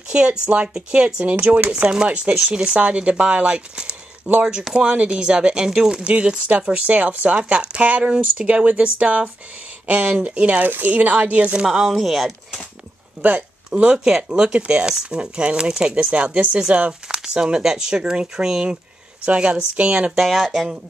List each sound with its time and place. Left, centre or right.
0.1 s speech: right
10.6 s speech: right
11.6 s speech: centre
13.7 s speech: centre
16.0 s speech: right
20.2 s speech: centre